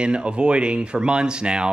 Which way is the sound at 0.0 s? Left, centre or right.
Right.